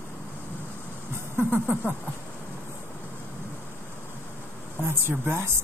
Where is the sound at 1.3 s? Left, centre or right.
Right.